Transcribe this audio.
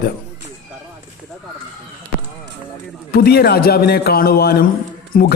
പുതിയ രാജാവിനെ കാണുവാനും.